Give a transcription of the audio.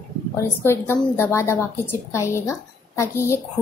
और इसको एकदम दबा दबा के चिपकाइएगा ताकि ये।